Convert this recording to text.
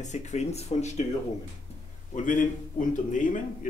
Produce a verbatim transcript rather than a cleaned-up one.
Sequenz von Störungen. Und wenn ein Unternehmen,